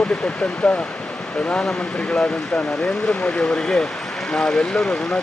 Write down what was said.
ಕೊಟ್ಟಂಥ ಪ್ರಧಾನಮಂತ್ರಿಗಳಾದಂಥ ನರೇಂದ್ರ ಮೋದಿ ಅವರಿಗೆ ನಾವೆಲ್ಲರೂ ಋಣ.